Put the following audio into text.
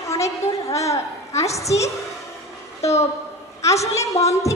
অনেক দূর আসছি, তো আসলে মন থেকে।